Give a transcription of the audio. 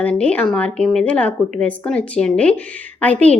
కదండి, ఆ మార్కింగ్ మీద ఇలా కుట్టు వేసుకొని వచ్చేయండి. అయితే ఈ